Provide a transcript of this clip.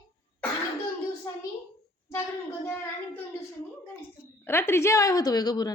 आणि 2 दिवसांनी जागरण गोंधळ आणि 2 दिवसांनी गणेश चतुर्थी. रात्री जेवाय होतं होय गबुरा?